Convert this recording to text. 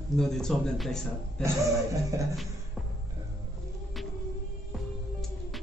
No, the two of them text alike.